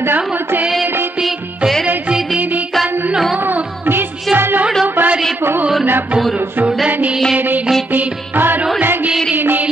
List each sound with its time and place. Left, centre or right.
0.0 s music: right
2.0 s music: centre
4.8 s a sound: right
7.3 s music: right